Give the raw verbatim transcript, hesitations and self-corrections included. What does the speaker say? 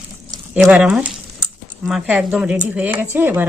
এবার আমার মাখা একদম রেডি হয়ে গেছে। এবার।